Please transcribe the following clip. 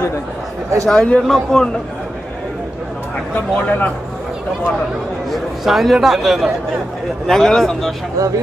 ഷാജൻ ചേട്ടനൊപ്പം ഉണ്ട്. ഷാജൻ ചേട്ടാ, ഞങ്ങള് സന്തോഷം.